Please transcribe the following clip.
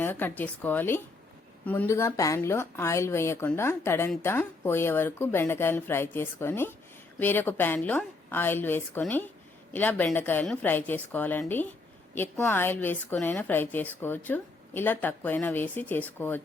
Cut చేసుకోవాలి. ముందుగా ప్యాన్లో ఆయిల్ వేయకుండా తడంతా పోయే వరకు బెండకాయలను ఫ్రై చేసుకొని వేరొక ప్యాన్లో ఆయిల్ వేసుకొని ఇలా బెండకాయలను ఫ్రై చేసుకోవాలండి. ఎక్కువ ఆయిల్ వేసుకొని అయినా ఫ్రై చేసుకోవచ్చు, ఇలా తక్కువైనా వేసి చేసుకోవచ్చు.